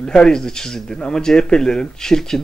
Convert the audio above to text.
Her yerde çizildiğini ama CHP'lilerin çirkin,